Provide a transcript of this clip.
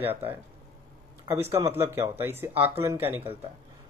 जाता है। अब इसका मतलब क्या होता है, इससे आकलन क्या निकलता है?